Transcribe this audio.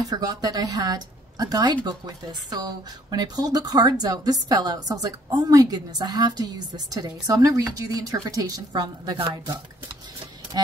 I forgot that I had a guidebook with this. So when I pulled the cards out, this fell out. So I was like, oh my goodness, I have to use this today. So I'm going to read you the interpretation from the guidebook.